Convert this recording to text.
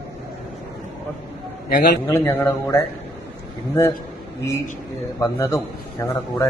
നിങ്ങളും ഞങ്ങളുടെ കൂടെ ഇന്ന് ഈ വന്നതും ഞങ്ങളുടെ കൂടെ.